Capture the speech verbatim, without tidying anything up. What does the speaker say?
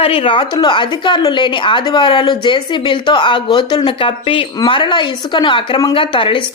రాత్రులు అధికారులు లేని ఆదివారాలు జేసీబీలతో ఆ గోతులను కప్పి మరలా ఇసుకను అక్రమంగా తరలిస్తున్నారు.